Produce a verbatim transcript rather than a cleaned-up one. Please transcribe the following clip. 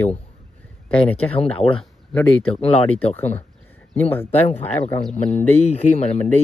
Cây này chắc không đậu đâu, nó đi trượt, nó lo đi trượt không à. Nhưng mà thực tế không phải bà con, mình đi khi mà mình đi.